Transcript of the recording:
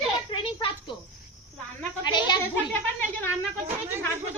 Training প্রাপ্ত। রান্না করতে আরে এই এক বুড়ি। ব্যাপার নেই যে রান্না করতে কি ভাত।